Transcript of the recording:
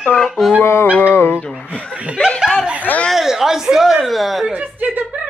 Oh, whoa, whoa. Hey, I started that. Who just did the